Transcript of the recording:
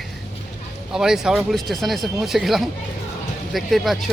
আবার এই শেওড়াফুলি স্টেশনে এসে পৌঁছে গেলাম, দেখতেই পাচ্ছ।